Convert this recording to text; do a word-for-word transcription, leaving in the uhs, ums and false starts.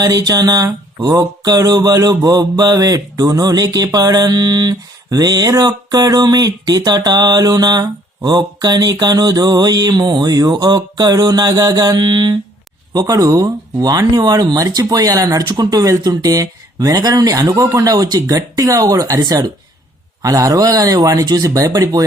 అరిచన ఒక్కడు బలు బొబ్బవెట్టు నులికి పడన్ వేరొక్కడు మిట్టి తటాలున ఒక్కని కనుదోయి మూయు ఒక్కడు నగగన్. ఒకడు వాణ్ణి వాడు మరిచిపోయి అలా నడుచుకుంటూ వెళ్తుంటే వెనక నుండి అనుకోకుండా వచ్చి గట్టిగా ఒకడు అరిశాడు. అలా అరవగానే వాణ్ణి చూసి భయపడిపోయాడు.